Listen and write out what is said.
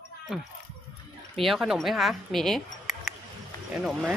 หมีเอาขนมไหมคะหมี เอาขนมไหม